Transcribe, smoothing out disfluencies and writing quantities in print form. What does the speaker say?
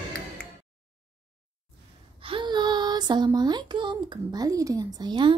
Halo, assalamualaikum. Kembali dengan saya